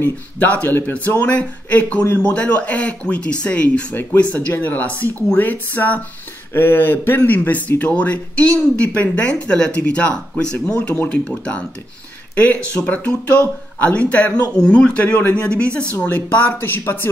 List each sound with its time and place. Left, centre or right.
0.0 s speech: left
16.0 s speech: left